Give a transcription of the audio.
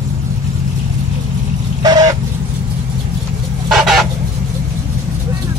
(no speech)